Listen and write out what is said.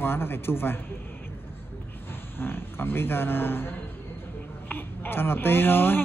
Quá là phải chụp vào. Đấy, còn bây giờ là cho nó tê thôi.